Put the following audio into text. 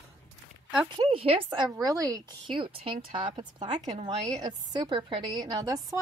Okay, here's a really cute tank top. It's black and white. It's super pretty. Now this